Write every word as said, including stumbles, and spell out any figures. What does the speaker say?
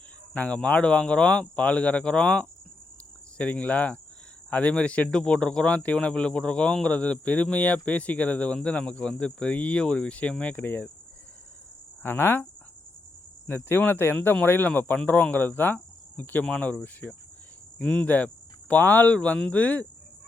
நாங்கள் மாடு வாங்குகிறோம், பால் கறக்கிறோம், சரிங்களா? அதேமாதிரி ஷெட்டு போட்டிருக்கிறோம், தீவன புல்லு போட்டிருக்கோங்கிறது பெருமையாக பேசிக்கிறது வந்து நமக்கு வந்து பெரிய ஒரு விஷயமே கிடையாது. ஆனால் இந்த தீவனத்தை எந்த முறையில் நம்ம பண்ணுறோங்கிறது தான் முக்கியமான ஒரு விஷயம். இந்த பால் வந்து.